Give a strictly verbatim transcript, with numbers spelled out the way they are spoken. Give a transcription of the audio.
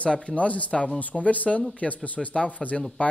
Que nós estávamos conversando, que as pessoas estavam fazendo parte.